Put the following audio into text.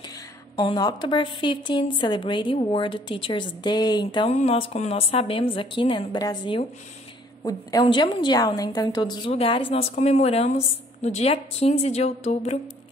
On October 15, celebrating World Teachers Day. Então, como nós sabemos aqui, né, no Brasil, é um dia mundial, né? Então, em todos os lugares, nós comemoramos no dia 15 de outubro.